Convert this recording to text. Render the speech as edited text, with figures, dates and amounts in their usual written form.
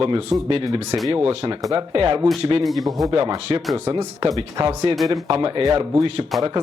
Bulamıyorsunuz belirli bir seviyeye ulaşana kadar. Eğer bu işi benim gibi hobi amaçlı yapıyorsanız tabii ki tavsiye ederim. Ama eğer bu işi para